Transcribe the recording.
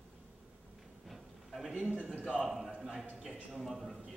I went into the garden that night to get your mother a gift.